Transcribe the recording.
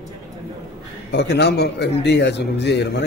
Okay, naomba MD azungumzie hilo. Maana.